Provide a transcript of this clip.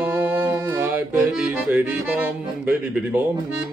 I bitty bitty bum, bitty bitty bum.